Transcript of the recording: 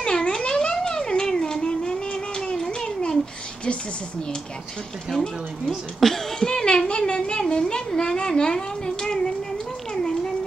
Just this is Nyan Cat. What's with the hillbilly music?